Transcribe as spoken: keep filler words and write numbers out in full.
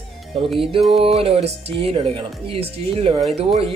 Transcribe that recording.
നമുക്ക് ഇതുപോലെ ഒരു സ്റ്റീൽ എടുക്കണം. ഈ സ്റ്റീലിൽ വേണം ഇതുപോലെ.